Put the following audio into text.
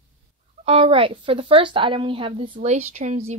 Alright, for the first item we have this lace trim